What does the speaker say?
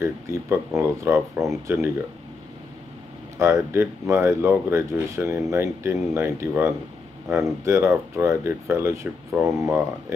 Deepak Malhotra from Chandigarh. I did my law graduation in 1991 and thereafter I did fellowship from